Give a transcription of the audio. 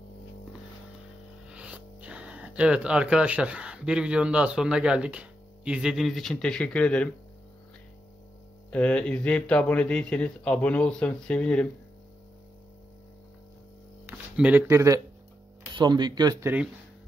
Evet arkadaşlar, bir videonun daha sonuna geldik. İzlediğiniz için teşekkür ederim. İzleyip de abone değilseniz abone olsanız sevinirim. Melekleri de son bir göstereyim.